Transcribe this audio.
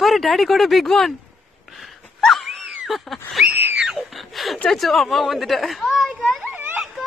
பாரு, daddy got a big one. சச்சோ, அம்மா வந்துட்ட.